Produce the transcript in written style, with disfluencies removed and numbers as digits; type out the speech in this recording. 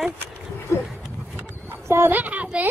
So that happened.